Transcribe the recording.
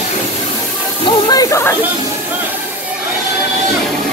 Oh my gosh!